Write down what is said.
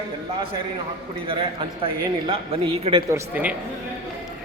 ಎಲ್ಲ ಸ್ಯಾರಿನೂ ಹಾಕ್ಬಿಟ್ಟಿದ್ದಾರೆ ಅಂತ ಏನಿಲ್ಲ. ಬನ್ನಿ, ಈ ಕಡೆ ತೋರಿಸ್ತೀನಿ.